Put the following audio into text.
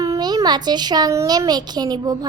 আমি মাছের সঙ্গে মেখে নিব।